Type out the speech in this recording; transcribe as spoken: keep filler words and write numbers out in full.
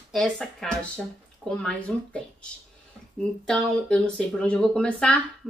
Essa caixa com mais um tênis. Então, eu não sei por onde eu vou começar.